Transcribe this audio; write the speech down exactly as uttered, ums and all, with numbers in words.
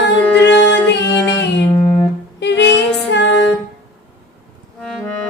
দিনে রে সা।